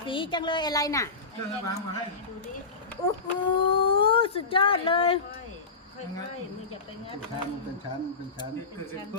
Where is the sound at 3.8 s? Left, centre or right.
Left.